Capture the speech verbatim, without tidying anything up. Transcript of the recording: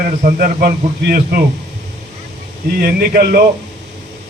సందర్భాన్ని గుర్తు చేస్తూ, ఈ ఎన్నికల్లో.